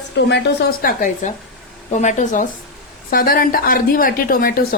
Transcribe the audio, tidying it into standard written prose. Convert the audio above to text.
Tomato sauce टाकायचा. Tomato sauce साधारणतः अर्धी वाटी टोमॅटो सॉस.